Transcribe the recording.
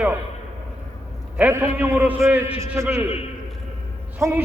대통령으로서의 직책을